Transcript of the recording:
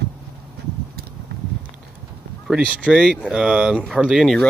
Pretty straight, hardly any